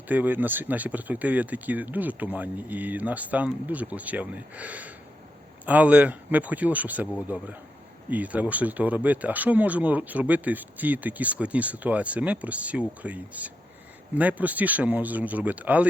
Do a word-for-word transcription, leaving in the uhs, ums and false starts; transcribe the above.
Наші перспективи є такі дуже туманні, і наш стан дуже плачевний. Але ми б хотіли, щоб все було добре. І треба щось для того робити. А що можемо зробити в тій такій складній ситуації? Ми прості українці. Найпростіше можемо зробити, але